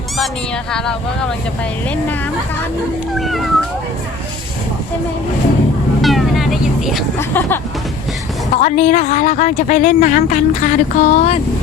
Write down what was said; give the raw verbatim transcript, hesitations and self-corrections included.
ตอนนี้นะคะเราก็กำลังจะไปเล่นน้ำกัน ใช่ไหมพี่ ไม่น่าได้ยินเสียง ตอนนี้นะคะเรากำลังจะไปเล่นน้ำกันค่ะทุกคน